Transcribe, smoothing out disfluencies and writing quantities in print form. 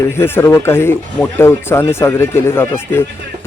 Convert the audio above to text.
हे सर्व काही मोठ्या उत्साहाने साजरे केले जात असते.